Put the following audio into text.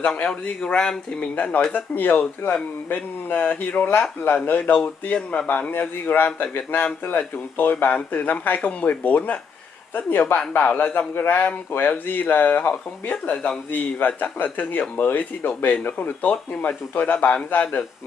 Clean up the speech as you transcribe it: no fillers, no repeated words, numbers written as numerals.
Dòng LG Gram thì mình đã nói rất nhiều, tức là bên Hero Lab là nơi đầu tiên mà bán LG Gram tại Việt Nam, tức là chúng tôi bán từ năm 2014 ạ. Rất nhiều bạn bảo là dòng Gram của LG là họ không biết là dòng gì và chắc là thương hiệu mới thì độ bền nó không được tốt, nhưng mà chúng tôi đã bán ra được.